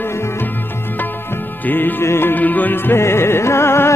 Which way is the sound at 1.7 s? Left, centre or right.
Left.